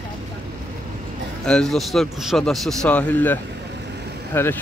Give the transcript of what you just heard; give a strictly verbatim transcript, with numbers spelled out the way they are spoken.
Əziz dostlar, Quşadası sahillə hərəkət.